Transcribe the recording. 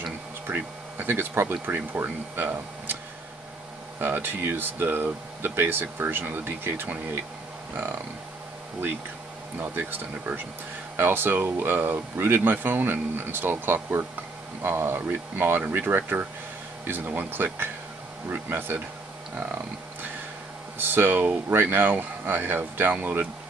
It's pretty. I think it's probably pretty important to use the basic version of the DK28 leak, not the extended version. I also rooted my phone and installed Clockwork Mod and Redirector using the one-click root method. So right now I have downloaded.